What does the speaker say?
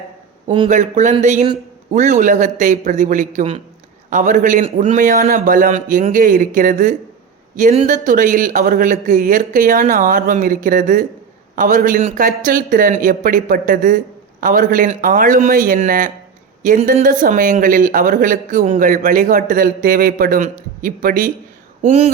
உங்கள் குழந்தையின் உள் உலகத்தை பிரதிபலிக்கும். அவர்களின் உண்மையான பலம் எங்கே இருக்கிறது? எந்த துறையில் அவர்களுக்கு இயற்கையான ஆர்வம் இருக்கிறது? அவர்களின் கற்றல் திறன் எப்படிப்பட்டது? அவர்களின் ஆளுமை என்ன? எந்தெந்த சமயங்களில் அவர்களுக்கு உங்கள் வழிகாட்டுதல் தேவைப்படும்? இப்படி.